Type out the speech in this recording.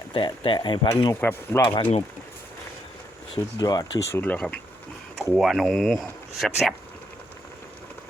แตะแตะให้ผักยุบครับ รอผักยุบ สุดยอดที่สุดแล้วครับ ขั่วหนูแซ่บๆ